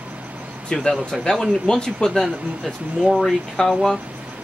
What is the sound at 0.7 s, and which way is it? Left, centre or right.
Speech, left.